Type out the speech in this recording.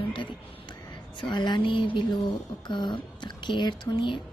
ఉంటుంది. సో అలానే వీళ్ళు ఒక కేర్తోని.